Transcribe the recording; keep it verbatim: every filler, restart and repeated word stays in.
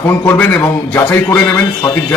Phone করবেন এবং যাচাই করে নেবেন সঠিক।